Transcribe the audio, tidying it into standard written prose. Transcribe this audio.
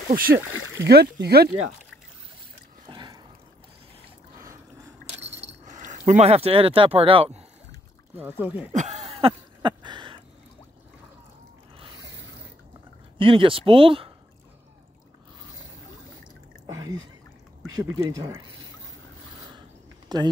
Oh shit. You good? You good? Yeah. We might have to edit that part out. No, it's okay. You gonna get spooled? He should be getting tired. Dang,